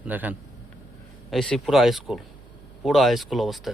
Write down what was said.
দেখেন এসি পুরো হাইস্কুল, পুরো হাইস্কুল অবস্থায়।